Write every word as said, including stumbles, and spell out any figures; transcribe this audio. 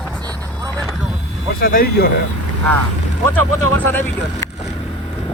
બરોબર. વરસાદ આવી ગયો છે. હા, પોચો પોચો વરસાદ આવી ગયો છે.